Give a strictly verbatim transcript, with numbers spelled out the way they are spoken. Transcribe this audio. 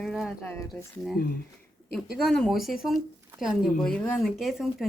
별로하다 그러시네. 음. 이- 이거는 모시 송편이고 음. 이거는 깨송편.